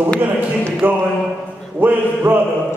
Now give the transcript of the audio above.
We're gonna keep it going with brother.